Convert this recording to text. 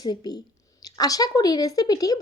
Recipe. আশা করি রেসিপিটি।